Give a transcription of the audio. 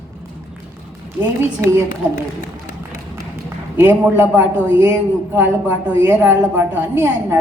ఏమీ చెయ్యక్కర్లేదు. ఏ ముళ్ళ బాటో, ఏ కాళ్ళ బాటో, ఏ రాళ్ల బాటో అన్నీ ఆయన.